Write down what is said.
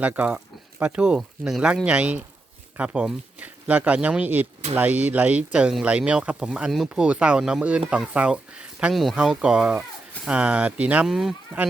แล้วก็ปลาทูหนึ่งลังใหญ่ ครับผม แล้วก็ยังมีอีกหลายหลายเจิงหลายเมวครับผม อันมื้อพูกเช้าเนาะ มื้ออื่นตองเช้า ทั้งหมู่เฮาก็ ตี้นำอัน